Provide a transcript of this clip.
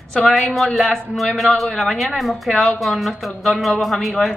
Son ahora mismo las 9 menos algo de la mañana. Hemos quedado con nuestros dos nuevos amigos.